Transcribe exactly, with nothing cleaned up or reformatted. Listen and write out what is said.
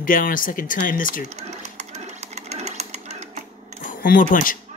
Down a second time, mister. One more punch.